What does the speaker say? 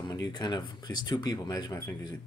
When you kind of, just two people, Magic My Fingers.